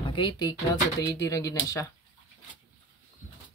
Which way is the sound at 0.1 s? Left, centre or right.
Centre.